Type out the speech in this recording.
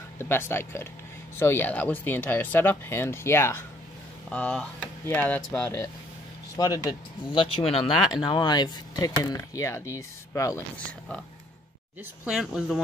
The best I could. So yeah, that was the entire setup, and yeah, that's about it. Just wanted to let you in on that, and now I've taken, yeah, these sproutlings. This plant was the one.